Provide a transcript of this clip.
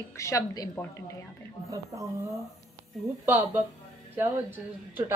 एक शब्द इम्पोर्टेंट है यहाँ पे। बाबा जाओ।